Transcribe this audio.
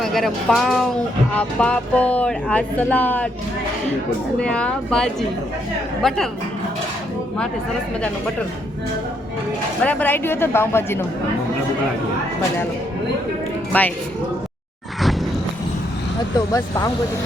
ગરમ પાઉં, આ પાપડ, આ સલાડ અને આ ભાજી, બટર માટે સરસ મજાનું બટર. બરાબર આઈડિયો હતો ને પાઉંભાજીનો? ભલે, હાલો, બાય. હતો બસ પાઉંભાજી.